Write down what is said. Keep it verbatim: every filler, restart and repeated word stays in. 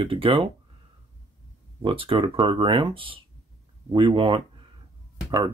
Good to go. Let's go to programs. We want our